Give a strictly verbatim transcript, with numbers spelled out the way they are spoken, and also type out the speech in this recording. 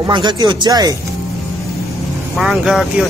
Mangga Kiojai. Mangga Kio.